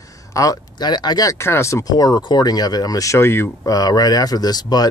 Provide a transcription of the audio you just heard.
I got kind of some poor recording of it. I'm going to show you right after this, but